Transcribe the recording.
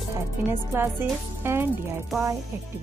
happiness classes and DIY activities.